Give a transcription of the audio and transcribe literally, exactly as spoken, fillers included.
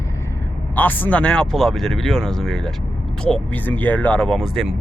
Aslında ne yapılabilir biliyor musunuz beyler? Togg bizim yerli arabamız değil mi?